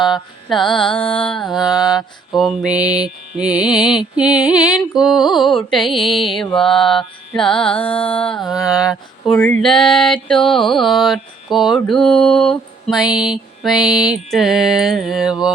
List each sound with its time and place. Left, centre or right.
0.0 s mantra: centre
0.7 s music: left
1.2 s mantra: centre